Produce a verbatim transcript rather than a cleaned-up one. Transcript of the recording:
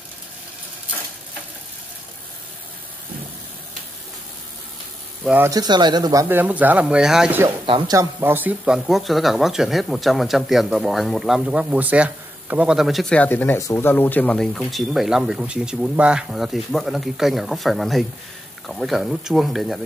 Và chiếc xe này đang được bán bên em mức giá là mười hai triệu tám trăm, bao ship toàn quốc cho tất cả các bác, chuyển hết một trăm phần trăm tiền và bảo hành một năm cho các bác mua xe. Các bác quan tâm đến chiếc xe thì liên hệ số Zalo trên màn hình không chín bảy năm bảy không chín chín bốn ba. Ngoài ra thì các bác đăng ký kênh ở góc phải màn hình cộng với cả nút chuông để nhận.